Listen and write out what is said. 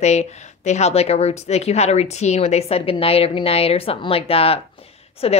They had like a routine, like you had a routine where they said goodnight every night or something like that. So they